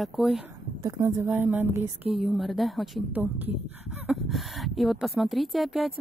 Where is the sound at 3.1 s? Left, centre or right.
Right.